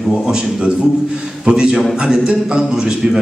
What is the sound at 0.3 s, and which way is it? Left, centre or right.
A man's voice, centre.